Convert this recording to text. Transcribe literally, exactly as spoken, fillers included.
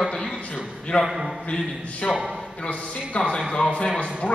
The YouTube Miracle Cleaning Show. You know, Shinkansen is our famous.